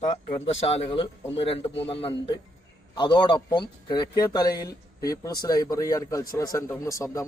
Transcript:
ഗ്രന്ഥശാലകൾ 1, 2, 3 ഉണ്ട്. അതോടൊപ്പം കിഴക്കേ തലയിൽ people's library and cultural സെന്ററിന് സ്വന്തം.